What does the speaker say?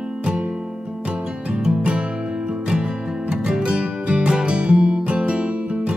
(no speech)